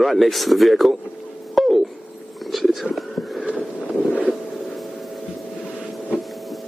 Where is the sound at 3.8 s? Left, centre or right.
Left.